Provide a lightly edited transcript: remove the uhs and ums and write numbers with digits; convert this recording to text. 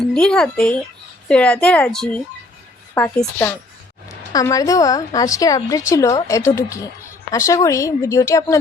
দিল্লির হাতে ফেরাতে রাজি পাকিস্তান। আমার দেওয়া আজকের আপডেট ছিল এতটুকুই। আশা করি ভিডিওটি আপনাদের।